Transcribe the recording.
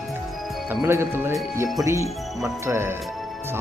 தமிழகத்தில் எப்படி மற்ற